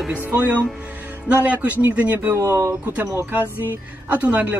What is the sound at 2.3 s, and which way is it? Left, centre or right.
Speech, right.